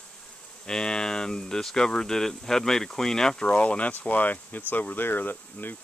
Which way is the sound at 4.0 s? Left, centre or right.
Left.